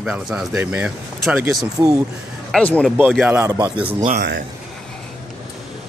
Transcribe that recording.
Valentine's Day, man. Try to get some food. I just want to bug y'all out about this line.